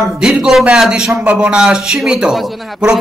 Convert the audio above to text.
দীর্ঘমেয়াদী সম্ভাবনা সীমিত।